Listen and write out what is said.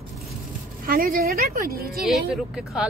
खाने जगह कोई लीची यहीं पे रुक के खा।